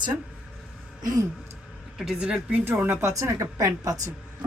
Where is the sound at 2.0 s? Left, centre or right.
Centre.